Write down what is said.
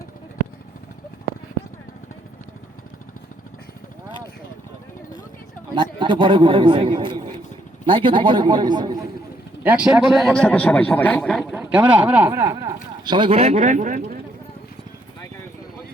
নায়িকা তো পরে ঘুরে গেছে, নায়িকা তো পরে ঘুরে গেছে। অ্যাকশন বলে একসাথে সবাই, ক্যামেরা সবাই ঘুরে।